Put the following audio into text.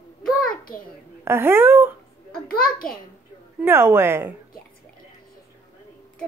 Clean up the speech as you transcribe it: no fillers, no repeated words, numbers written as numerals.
Buckin. A who? A buckin. No way. Yes way.